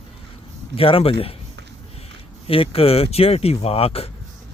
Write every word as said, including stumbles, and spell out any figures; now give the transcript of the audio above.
ग्यारह बजे एक चैरिटी वाक।